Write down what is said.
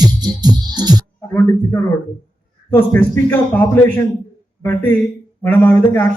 అటువంటి చిన్న రోడ్లు. సో స్పెసిఫిక్గా పాపులేషన్ బట్టి మనం ఆ విధంగా.